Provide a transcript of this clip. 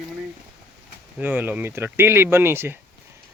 જો લો મિત્રો, ટીલી બની છે.